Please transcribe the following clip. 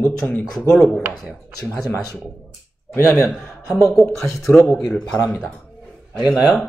노트 정리 그걸로 보고 하세요. 지금 하지 마시고. 왜냐면 한번 꼭 다시 들어보기를 바랍니다. 알겠나요?